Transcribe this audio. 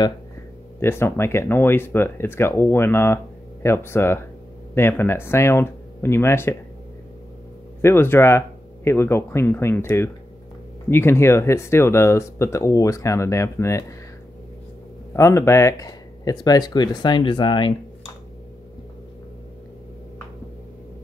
This don't make that noise, but it's got oil and helps dampen that sound when you mash it. If it was dry, it would go cling cling too. You can hear it still does, but the oil is kind of dampening it. On the back, it's basically the same design.